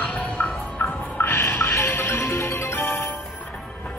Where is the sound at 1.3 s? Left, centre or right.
Left.